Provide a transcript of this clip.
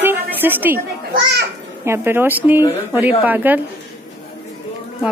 सृष्टि, यहाँ पे रोशनी और ये पागल।